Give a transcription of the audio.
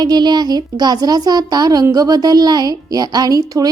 गेले आहेत. गाजराचा आता रंग बदलला आहे आणि थोडे.